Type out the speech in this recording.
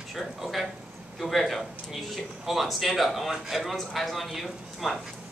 Sure, okay. Gilberto, can you hold on, stand up. I want everyone's eyes on you. Come on.